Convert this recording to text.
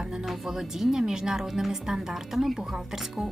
Впевненого володіння міжнародними стандартами бухгалтерського.